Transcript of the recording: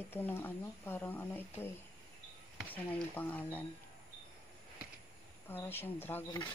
Ito ng ano, parang ano ito eh. Saan na yung pangalan? Para siyang dragon.